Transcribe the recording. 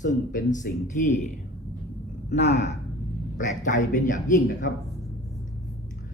ซึ่งเป็นสิ่งที่ น่าแปลกใจเป็นอย่างยิ่งนะครับ